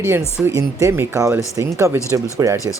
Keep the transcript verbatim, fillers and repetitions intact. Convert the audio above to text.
Ingredients ఇంతే, మీకు కావలిస్తే ఇంకా వెజిటేబుల్స్ కూడా యాడ్ చేసుకో.